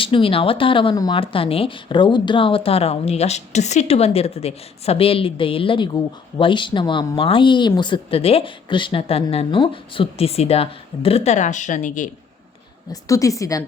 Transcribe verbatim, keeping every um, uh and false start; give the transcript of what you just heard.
ವಿಷ್ಣುವಿನ ಅವತಾರವನ್ನು ಮಾಡ್ತಾನೆ, ರೌದ್ರಾವತಾರ. ಅವನಿಗೆ ಅಷ್ಟು ಸಿಟ್ಟು ಬಂದಿರ್ತದೆ. ಸಭೆಯಲ್ಲಿದ್ದ ಎಲ್ಲರಿಗೂ ವೈಷ್ಣವ ಮಾಯೆಯೇ ಮುಸುಕ್ತದೆ. ಕೃಷ್ಣ ತನ್ನನ್ನು ಸುತ್ತಿಸಿದ ಧೃತರಾಷ್ಟ್ರನಿಗೆ ಸ್ತುತಿಸಿದಂತ.